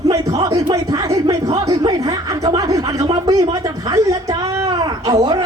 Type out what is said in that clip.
ไม่ท้อไม่แท้ไม่ท้อไม่แท้อัดเข้ามาอัดเข้ามาบี้มาจะทันแล้วจ้า เอาละ